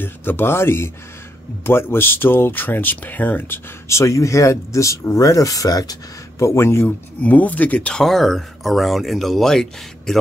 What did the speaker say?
The body, but was still transparent. So you had this red effect, but when you move the guitar around in the light, it